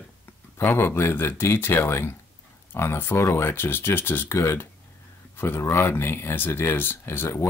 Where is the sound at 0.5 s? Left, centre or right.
Left.